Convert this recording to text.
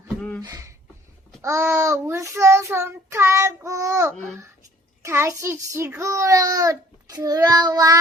우주선 타고 다시 지구로 돌아와.